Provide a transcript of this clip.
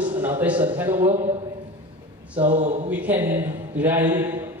Annotation hello world. So we can write.